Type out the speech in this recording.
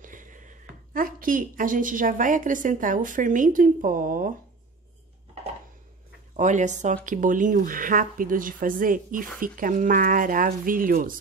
Aqui, a gente já vai acrescentar o fermento em pó. Olha só que bolinho rápido de fazer e fica maravilhoso.